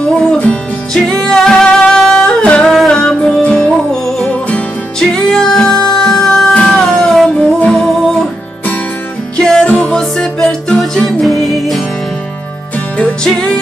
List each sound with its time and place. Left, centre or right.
0.0 s music: centre
4.3 s music: centre
5.1 s music: centre
5.7 s music: left
5.9 s music: centre
9.4 s music: centre
12.9 s music: centre